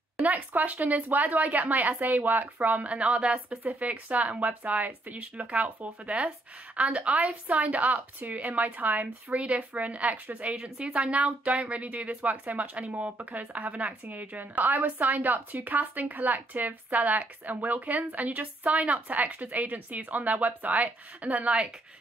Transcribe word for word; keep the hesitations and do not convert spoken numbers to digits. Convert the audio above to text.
The next question is, where do I get my S A work from, and are there specific certain websites that you should look out for for this? And I've signed up to, in my time, three different extras agencies. I now don't really do this work so much anymore because I have an acting agent. But I was signed up to Casting Collective, Selex and Wilkins, and you just sign up to extras agencies on their website, and then like